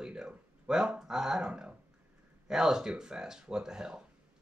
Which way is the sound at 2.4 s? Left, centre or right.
Centre.